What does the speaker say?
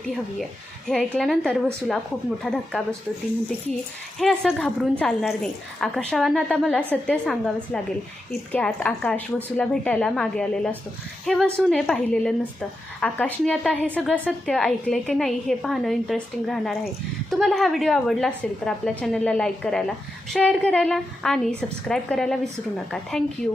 हवी आहे. हे ऐकल्यानंतर वसूला खूप मोठा धक्का बसतो. ती म्हणते की हे असं घाबरून चालणार नाही, आकाशरावांना आता मला सत्य सांगावंच लागेल. इतक्यात आकाश वसूला भेटायला मागे आलेला असतो. हे वसूने पाहिलेलं नसतं. आकाशने आता हे सगळं सत्य ऐकलंय की नाही हे पाहणं इंटरेस्टिंग राहणार आहे. तुम्हाला हा व्हिडिओ आवडला असेल तर आपल्या चॅनलला लाईक करायला, शेअर करायला आणि सबस्क्राईब करायला विसरू नका. Thank you.